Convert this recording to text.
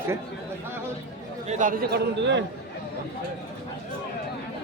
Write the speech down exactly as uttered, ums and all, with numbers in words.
এই দাদিকে কাটুন দেবে।